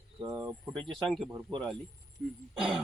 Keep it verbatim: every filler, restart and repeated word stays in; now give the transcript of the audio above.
का फुटेची संख्या भरपूर आली. हम्म.